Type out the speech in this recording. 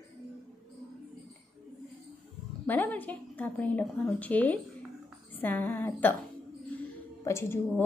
બરાબર છે? તો આપણે અહીં લખવાનું છે 7. પછી જુઓ.